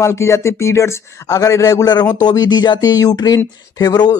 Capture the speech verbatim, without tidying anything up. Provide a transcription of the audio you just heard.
की जाती है। पीरियड्स अगर इरेगुलर हो तो भी दी जाती है। यूट्रिन फेब्रो।